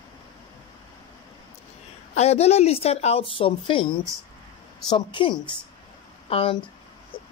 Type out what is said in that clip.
Ayodele listed out some things, some kings and.